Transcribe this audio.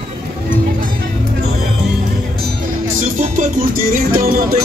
Se for para curtir, então não tem.